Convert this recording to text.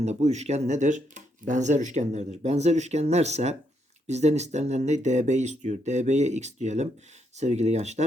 Bu üçgen nedir? Benzer üçgenlerdir. Benzer üçgenlerse bizden istenilen ne? DB'yi istiyor. DB'ye x diyelim sevgili gençler.